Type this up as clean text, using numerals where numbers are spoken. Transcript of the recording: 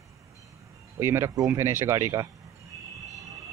और ये मेरा क्रोम फिनिश है गाड़ी का।